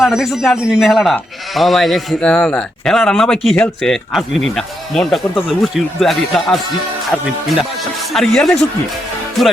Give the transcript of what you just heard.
দেখছো তুমি আর্জেন্টিনা খেলাটা? ও ভাই, দেখছি না। খেলাটা না ভাই, কি খেলছে আর্জেন্টিনা, মনটা করতেছে উঠি আসি আর্জেন্টিনা। আর ইয়ার দেখছো তুমি? পুরা।